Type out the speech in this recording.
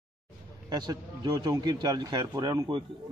ऐसे जो चौकी इंचार्ज खैरपुर है उनको एक।